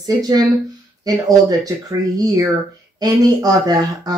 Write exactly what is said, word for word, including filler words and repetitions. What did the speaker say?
Decision in order to create any other.